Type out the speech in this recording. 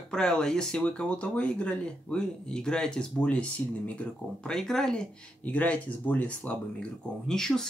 Как правило, если вы кого-то выиграли, вы играете с более сильным игроком. Проиграли, играете с более слабым игроком. В ничью.